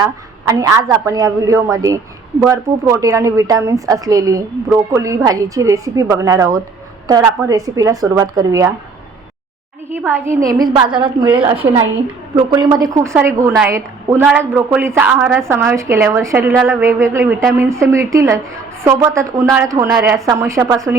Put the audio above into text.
आणि आज आपण या व्हिडिओमध्ये भरपूर प्रोटीन आणि विटामिन्स असलेली ब्रोकोली भाजीची रेसिपी बघणार आहोत. तर आपण रेसिपीला सुरुवात करूया. आणि ही भाजी नेहमीच बाजारात मिळेल असे नाही. ब्रोकोलीमध्ये खूप सारे गुण आहेत. उन्हाळ्यात ब्रोकोलीचा आहारात समावेश केल्यावर शरीराला वेगवेगळे विटामिन्स तर मिळतीलच, सोबतच उन्हाळ्यात होणाऱ्या समस्यापासून.